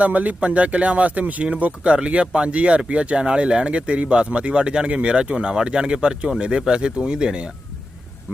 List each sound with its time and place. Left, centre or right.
0.0 s speech: right